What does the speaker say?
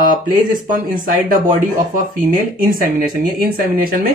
Place sperm inside the body of a female insemination. ये insemination में।